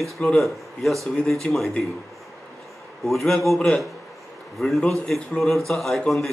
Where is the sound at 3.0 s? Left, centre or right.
Centre.